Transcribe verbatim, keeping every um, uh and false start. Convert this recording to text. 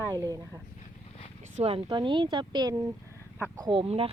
เลยนะคะ ส่วนตัวนี้จะเป็นผักขมนะคะ